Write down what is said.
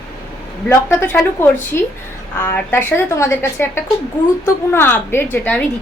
ব্লগটা তো চালু করছি, আর তার সাথে তোমাদের কাছে একটা খুব গুরুত্বপূর্ণ আপডেট যেটা আমি।